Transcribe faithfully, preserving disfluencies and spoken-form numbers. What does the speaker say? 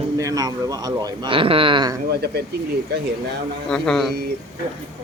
แนะนำเลยว่าอร่อยมาก อ่า ไม่ว่าจะเป็นจิ้งหรีดก็เห็นแล้วนะ อ่าฮะ จิ้งหรีดพวก